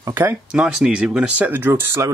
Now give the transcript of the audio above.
Okay, nice and easy. We're going to set the drill to slow